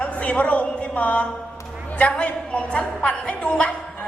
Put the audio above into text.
ทั้งสี่พระองค์ที่มา จะให้หม่อมฉันปั่นให้ดูไหม